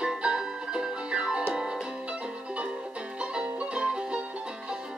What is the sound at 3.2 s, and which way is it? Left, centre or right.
Music, right.